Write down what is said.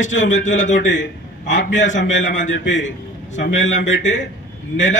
మిత్రులతోటి ఆత్మీయ సమ్మేళనం అని చెప్పి సమ్మేళనం పెట్టి నెల.